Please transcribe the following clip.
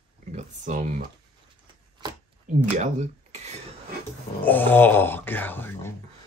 Got some garlic. Oh, garlic.